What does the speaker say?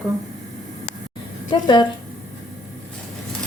Тепер.